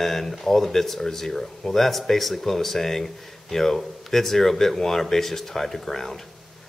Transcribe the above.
And all the bits are 0. Well, that's basically equivalent to saying, you know, bit 0, bit 1 are basically just tied to ground.